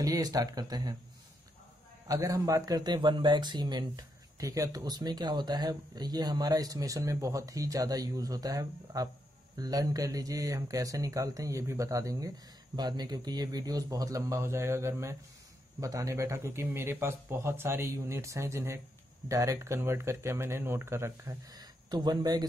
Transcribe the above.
चलिए स्टार्ट करते हैं। अगर हम बात करते हैं one bag cement, ठीक है, तो उसमें क्या होता है, ये हमारा एस्टिमेशन में बहुत ही ज़्यादा यूज़ होता है। आप लर्न कर लीजिए ये हम कैसे निकालते हैं, ये भी बता देंगे बाद में, क्योंकि ये वीडियोस बहुत लंबा हो जाएगा अगर मैं बताने बैठा, क्योंकि मेरे पास बहुत सारे यूनिट्स हैं जिन्हें डायरेक्ट कन्वर्ट करके मैंने नोट कर रखा है। तो वन बैग।